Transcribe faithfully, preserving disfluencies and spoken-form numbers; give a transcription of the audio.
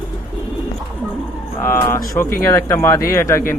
Shocking এর একটা মাদি, এটা কিন্তু।